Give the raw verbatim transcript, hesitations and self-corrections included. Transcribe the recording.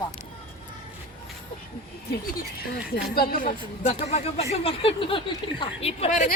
பக்க பக்க பக்க பக்க. இப்ப பாருங்க.